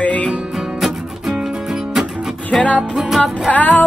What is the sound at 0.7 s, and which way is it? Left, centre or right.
Music, centre.